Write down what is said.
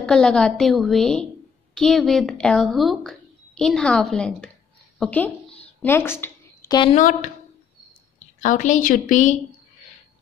Circle लगाते हुए K with L hook in half length. Okay, next cannot outline should be.